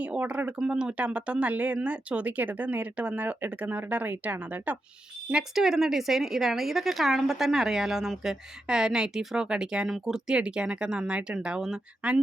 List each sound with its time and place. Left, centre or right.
0.0 s speech: centre
5.3 s a woman's voice: centre